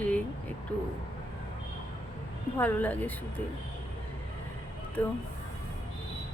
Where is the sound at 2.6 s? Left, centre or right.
Centre.